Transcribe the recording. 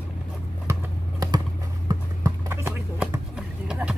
Ay, sorry, sorry.